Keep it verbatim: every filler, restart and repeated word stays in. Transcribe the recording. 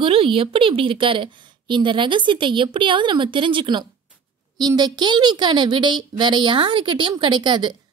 குரு எப்படி இப்படி இருக்காரு? இந்த ரகசியத்தை எப்படியாவது நம்ம தெரிஞ்சுக்கணும். இந்த கேள்விக்கான விடை வேற யாருக்கிட்டையும் கிடைக்காது.